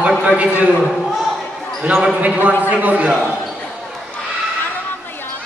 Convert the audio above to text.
Number 32 to number 21, Segovia.